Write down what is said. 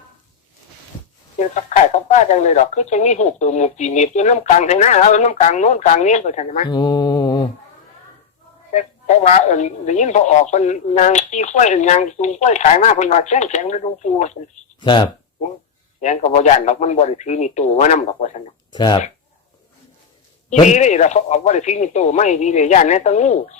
เป็นขับข่ายขับป้าจังเลยดอกคือจะมีหูตัวหมูตีมีตัวน้ำกลางไถนาเอาน้ำกลางโน้นกลางนี้ไปซั่นนะ โอ้ แต่ว่าเอิ้นได้ยินพอออกเพิ่นนางขี้ควายเอิ้นนางจูงควายขายมาเพิ่นว่าแข็งแข็งเด้อหลวงปู่ว่าซั่น ครับ แข็งก็บ่ย้านดอกมันบ่ได้ถือมีตู้มานำดอกว่าซั่นดอก ครับ อีหลีเลยล่ะพอออกบ่ได้ถือมีตู้มาอีหลีเลยย้านแน่ตะงู